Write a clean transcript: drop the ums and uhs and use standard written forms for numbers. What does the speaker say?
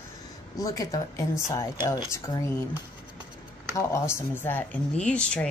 Look at the inside, though. It's green. How awesome is that? In these trays.